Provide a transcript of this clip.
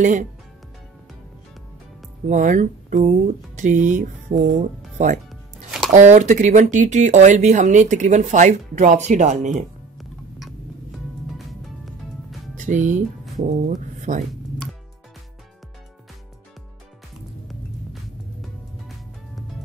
हैं। 1 2 3 4 5। और तकरीबन tea tree oil भी हमने तकरीबन 5 ड्रॉप्स ही डालने हैं। 3 4 5।